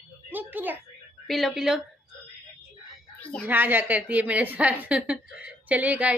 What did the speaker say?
Pillow pillow Jha Jha करती है मेरे साथ। चलिए गाइस।